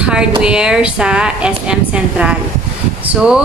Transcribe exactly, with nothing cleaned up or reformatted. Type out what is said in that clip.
Hardware sa S M Central. So,